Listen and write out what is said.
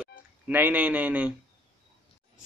नहीं नहीं नहीं नहीं।